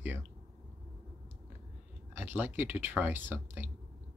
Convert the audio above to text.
You. I'd like you to try something.